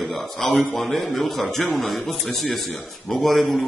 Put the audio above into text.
და წავიყვანე, მე ვუთხარ, ჯერ უნდა იყოს წესი ესეა. მოგვარებული.